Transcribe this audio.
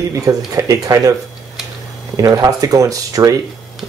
Because it kind of, you know, it has to go in straight.